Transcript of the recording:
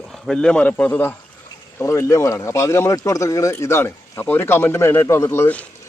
വലിയ മരപ്പുറത്ത് ഇതാ നമ്മുടെ വലിയ മരമാണ്. അപ്പോൾ അത് നമ്മൾ ഇട്ട് കൊടുത്തിരിക്കുന്നത് ഇതാണ്. അപ്പോൾ ഒരു കമൻറ്റ് മെയിനായിട്ട് വന്നിട്ടുള്ളത്.